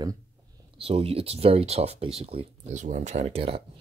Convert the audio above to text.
So it's very tough, basically, is what I'm trying to get at.